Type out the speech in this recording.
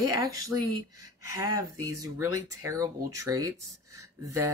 They actually have these really terrible traits that